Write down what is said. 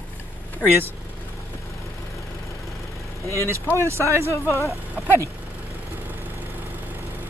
There he is. And it's probably the size of a penny.